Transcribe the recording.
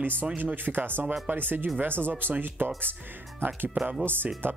Lições de notificação, vai aparecer diversas opções de toques aqui para você, tá?